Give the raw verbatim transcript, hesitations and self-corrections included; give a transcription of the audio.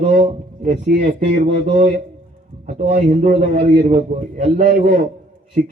S C S T ಇರ್ಬೋದು ಅಥವಾ ಹಿಂದುಳಿದ ವರ್ಗ ಇರಬೇಕು, ಎಲ್ಲರಿಗೂ. ಶಿಕ್ಷಣ.